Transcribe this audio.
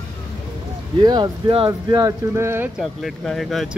ये हंस दिया, हंस दिया अचू ने, चॉकलेट खाएगा अचू।